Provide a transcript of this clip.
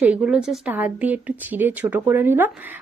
সেইগুলো জাস্ট হাত দিয়ে একটু চিড়ে ছোট করে নিলাম।